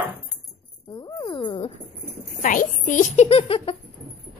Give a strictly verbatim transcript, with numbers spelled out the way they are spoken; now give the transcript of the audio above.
Ooh, feisty.